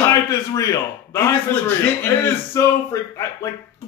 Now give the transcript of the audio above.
Hype is real. The hype is real. It is so freak. Like.